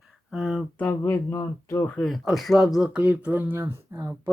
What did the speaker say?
Там видно, трохи ослабло кріплення.